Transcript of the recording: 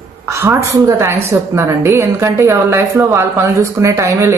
Heartful గా thanks చెప్తున్నానండి. ఎందుకంటే ఎవరి లైఫ్ లో వాళ్ళ పనులు చూసుకునే టైమే.